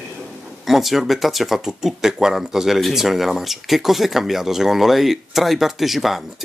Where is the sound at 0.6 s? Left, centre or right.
Centre.